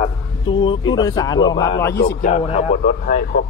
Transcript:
ตู้โดยสารรองรับ 120 กิโลนะครับ ขบวนรถให้ครบ